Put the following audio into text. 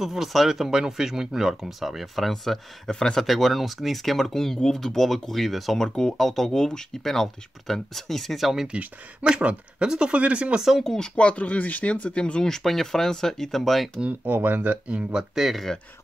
Adversário também não fez muito melhor, como sabem. A França até agora nem sequer marcou um golo de bola corrida, só marcou autogolos e penaltis. Portanto, essencialmente isto. Mas pronto, vamos então fazer a simulação com os quatro resistentes. Temos um Espanha-França e também um Holanda-Inglaterra.